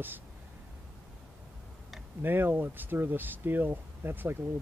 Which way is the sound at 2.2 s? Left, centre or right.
Right.